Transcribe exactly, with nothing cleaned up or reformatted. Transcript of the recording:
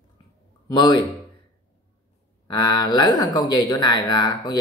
mười à, lớn hơn con gì chỗ này là con gì?